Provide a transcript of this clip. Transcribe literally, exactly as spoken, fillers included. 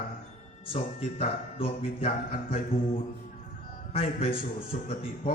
ส่งจิตตะดวงวิญญาณอันไพบูลย์ ให้ไปสู่สุคติภพ